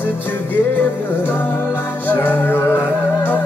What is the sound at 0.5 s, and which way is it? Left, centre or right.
Music, left.